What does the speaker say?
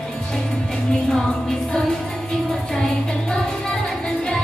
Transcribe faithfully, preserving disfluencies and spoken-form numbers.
ไม่ใช่ทำเป็นไม่มองไม่สนทั้งที่หัวใจเต้นล้นและมันมันแรง